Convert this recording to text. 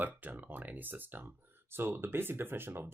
Work done on any system. So the basic definition of